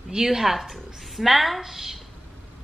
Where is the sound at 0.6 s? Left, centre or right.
Centre.